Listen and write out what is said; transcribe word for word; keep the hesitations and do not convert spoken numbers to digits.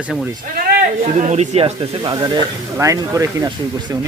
মরিচ, শুধু মরিচই আসতেছে বাজারে, লাইন করে কিনা শুরু করছে উনি।